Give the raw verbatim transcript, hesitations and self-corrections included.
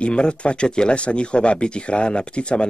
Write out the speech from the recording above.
I mrtva će tjelesa njihova biti hrana pticama.